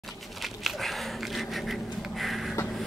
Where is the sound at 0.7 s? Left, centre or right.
Centre.